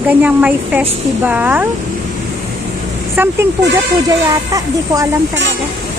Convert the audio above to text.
Ganyang may festival. Something puja-puja yata. Di ko alam talaga.